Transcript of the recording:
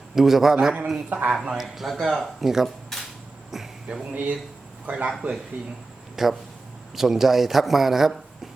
ดูสภาพนะครับ ล้างให้มันสะอาดหน่อย แล้วก็ นี่ครับ เดี๋ยวพรุ่งนี้ค่อยล้างเปลือกอีกทีนึง ครับ สนใจทักมานะครับ